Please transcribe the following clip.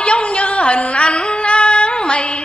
Giống như hình ảnh áng mây.